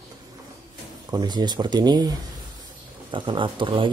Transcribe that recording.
Kondisinya seperti ini. Kita akan atur lagi.